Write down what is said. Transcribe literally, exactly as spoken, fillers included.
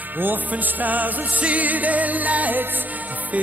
Orphan stars and city lights.